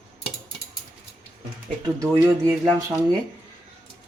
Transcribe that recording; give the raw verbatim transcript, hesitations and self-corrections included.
একটু দইও দিয়ে দিলাম সঙ্গে।